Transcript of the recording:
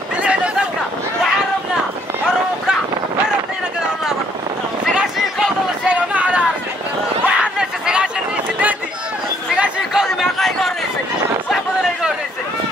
Bilicda dalka waxaan rabnaa hore u kac, ma rabna inaan gadaal u laabano. 91-da la sheega ma cada aragnay. Waxaan dhashay 98-dii. 91-dii meeqaa iga horreysay? Wax badan iga horreysay.